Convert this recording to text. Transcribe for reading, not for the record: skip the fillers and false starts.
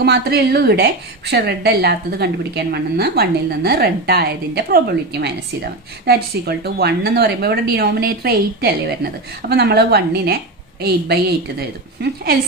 മാത്രമേ ഉള്ളൂ ഇവിടെ. പക്ഷെ റെഡ് അല്ലാത്തത് കണ്ടുപിടിക്കാൻ വണ്ണിൽ നിന്ന് റെഡ് ആയതിന്റെ പ്രോബബിലിറ്റി മൈനസ് ചെയ്താൽ മതി. That is equal to 1 എന്ന് പറയുമ്പോൾ ഇവിടെ ഡിനോമിനേറ്റർ 8 അല്ലേ വരുന്നത്. അപ്പോൾ നമ്മൾ 1-നെ 8 by 8 എന്ന് എഴുതും.